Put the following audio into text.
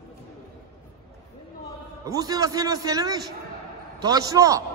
Русин Василь Васильович? Точно?